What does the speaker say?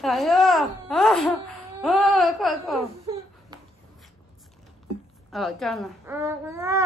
Tayo. Ikaw, ikaw. Oh, ikaw na.